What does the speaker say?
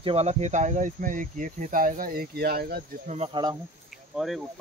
नीचे वाला खेत आएगा इसमें, एक ये खेत आएगा, एक ये आएगा जिसमें मैं खड़ा हूँ, और एक ऊपर।